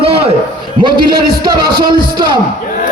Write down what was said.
নয়, মদিনার ইসলাম আসল ইসলাম।